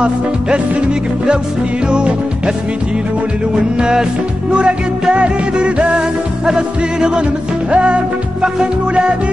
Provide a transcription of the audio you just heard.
Assen mi yebda ustilu, asmi d-ilul Lwennas, nura geddari iberdan, ad as-tiniḍ nemsefham, faqen ula d